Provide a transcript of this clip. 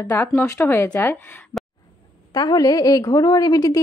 দাঁত নষ্ট হয়ে যায়, তাহলে এই ঘরোয়া রেমেডি।